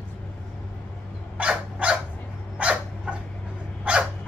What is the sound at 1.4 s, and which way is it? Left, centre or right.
Dog, centre.